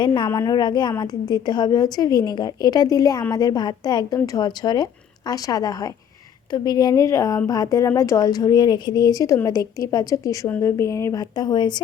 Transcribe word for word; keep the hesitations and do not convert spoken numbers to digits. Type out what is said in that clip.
নামানোর আগে আমাদের দিতে হবে হচ্ছে ভিনেগার। এটা দিলে আমাদের ভাতটা একদম ঝরঝরে আর সাদা হয়। তো বিরিয়ানির ভাতের আমরা জল ঝরিয়ে রেখে দিয়েছি, তোমরা দেখতেই পাচ্ছ কী সুন্দর বিরিয়ানির ভাতটা হয়েছে।